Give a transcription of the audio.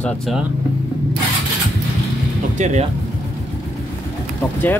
Saja. Tokcer ya. Tokcer.